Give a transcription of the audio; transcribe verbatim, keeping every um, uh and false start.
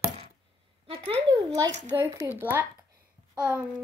I kind of like Goku Black. Um.